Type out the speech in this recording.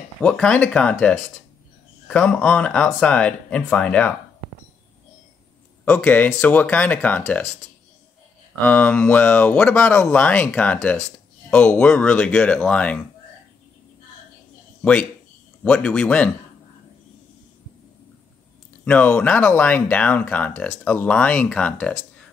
What kind of contest? Come on outside and find out. Okay, so what kind of contest? Well, what about a lying contest? Oh, we're really good at lying. Wait, what do we win? No, not a lying down contest, a lying contest.